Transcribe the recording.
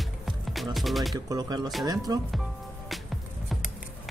Ahora solo hay que colocarlo hacia adentro.